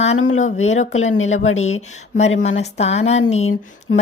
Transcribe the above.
స్థానంలో వేరొకరు నిలబడి మరి మన స్థానాన్ని.